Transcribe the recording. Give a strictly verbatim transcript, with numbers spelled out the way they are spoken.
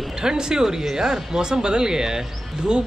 ठंड सी हो रही है यार, मौसम बदल गया है, धूप।